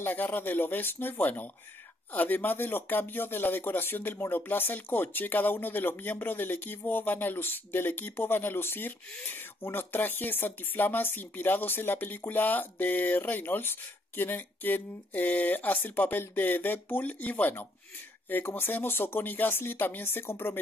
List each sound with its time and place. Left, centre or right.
0.0 s speech: left